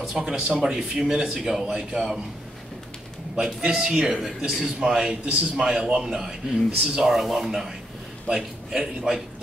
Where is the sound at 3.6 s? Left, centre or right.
Centre.